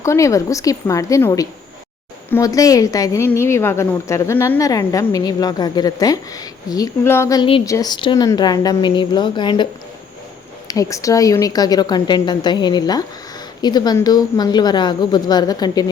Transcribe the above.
ಕೊನೆವರೆಗೂ ಸ್ಕಿಪ್ ಮಾಡದೆ ನೋಡಿ. ಮೊದಲೇ ಹೇಳ್ತಾ ಇದ್ದೀನಿ, ನೀವು ಇವಾಗ ನೋಡ್ತಾ ಇರೋದು ನನ್ನ random mini vlog ಆಗಿರುತ್ತೆ. ಈ ವ್ಲಾಗಲ್ಲಿ ಜಸ್ಟ್ ನನ್ನ random mini vlog and extra unique ಆಗಿರೋ ಕಂಟೆಂಟ್ ಅಂತ ಏನಿಲ್ಲ. ಇದು ಬಂದು ಮಂಗಳವಾರ ಹಾಗೂ ಬುಧವಾರದ ಕಂಟಿನ್ಯೂ.